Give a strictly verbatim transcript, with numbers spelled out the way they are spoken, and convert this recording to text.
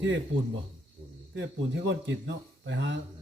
เทปูนบ่ เทปูนที่ก้อนจิตเนาะไปหา